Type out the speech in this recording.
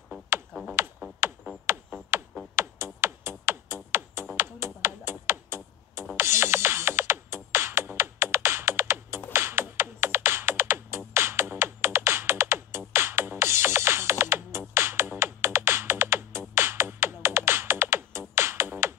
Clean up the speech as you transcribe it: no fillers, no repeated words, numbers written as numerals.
Kamot. Ikaw na bahala. Ay, lamig ya. Like this. I can't move. Galaw-galaw.